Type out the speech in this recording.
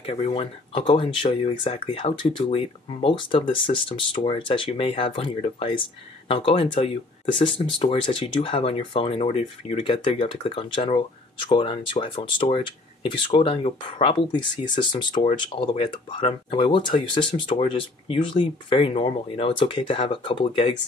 Everyone, I'll go ahead and show you exactly how to delete most of the system storage that you may have on your device. Now I'll go ahead and tell you the system storage that you do have on your phone. In order for you to get there, you have to click on General, scroll down into iPhone storage. If you scroll down, you'll probably see system storage all the way at the bottom. Now I will tell you, system storage is usually very normal. You know, it's okay to have a couple of gigs.